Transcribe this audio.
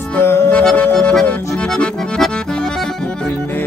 O primeiro.